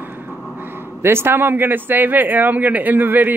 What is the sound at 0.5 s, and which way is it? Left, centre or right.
A man's voice, right.